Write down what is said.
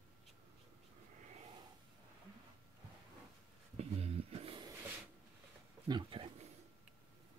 Okay.